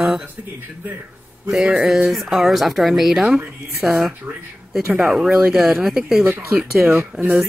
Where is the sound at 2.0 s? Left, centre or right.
Centre.